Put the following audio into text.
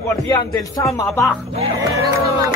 Guardián del Samabaj.